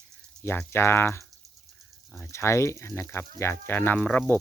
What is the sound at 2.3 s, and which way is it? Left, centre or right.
Speech, left.